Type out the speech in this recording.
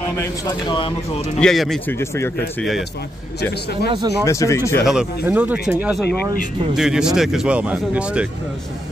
Mate, just let you know I'm recording. Yeah, me too. Just for your courtesy. Yeah. And as an Mr. Veitch, yeah, hello. Another thing, as an Irish person. Dude, you're stick as well, man. You're stick. Person.